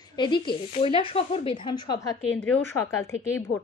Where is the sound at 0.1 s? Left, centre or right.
Centre.